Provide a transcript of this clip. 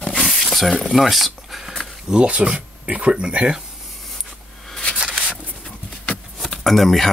So nice lot of equipment here. And then we have